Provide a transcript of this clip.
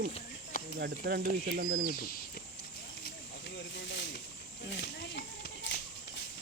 അടുത്ത രണ്ട് പീസെല്ലാം എന്തായാലും കിട്ടും.